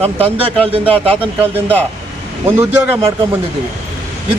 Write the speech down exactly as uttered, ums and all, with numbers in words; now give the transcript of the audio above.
ನಮ್ಮ ತಂದೆ ಕಾಲದಿಂದ, ತಾತನ ಕಾಲದಿಂದ ಒಂದು ಉದ್ಯೋಗ ಮಾಡ್ಕೊಂಡು ಬಂದಿದ್ದೀವಿ.